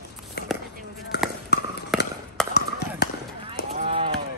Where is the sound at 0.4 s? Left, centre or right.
Left.